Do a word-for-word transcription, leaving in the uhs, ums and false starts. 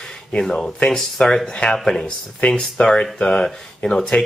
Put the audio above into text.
You know, things start happening. Things start, uh, you know, taking.